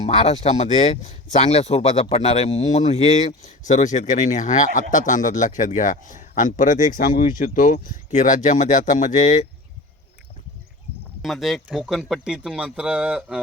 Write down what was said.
महाराष्ट्रामध्ये चांगल्या स्वरूपाचा पडणार आहे. म्हणून हे सर्व शेतकऱ्यांनी हा आत्ताच अंदाज लक्षात घ्या. आणि परत एक सांगू इच्छितो की राज्यामध्ये आता म्हणजे मध्ये कोकणपट्टीत मात्र.